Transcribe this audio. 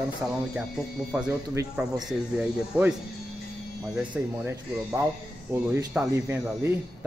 No salão daqui a pouco, vou fazer outro vídeo pra vocês verem aí depois. Mas é isso aí, Moretti Global. O Luiz tá ali vendo ali.